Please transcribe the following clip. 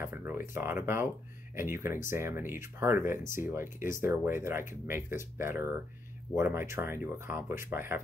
Haven't really thought about. And you can examine each part of it and see, like, is there a way that I can make this better? What am I trying to accomplish by having